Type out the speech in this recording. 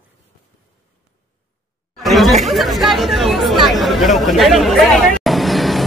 Subscribe to News 9.